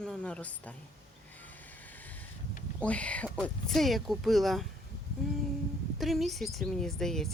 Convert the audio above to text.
Наростає. Ой, це я купила 3 місяці, мені здається.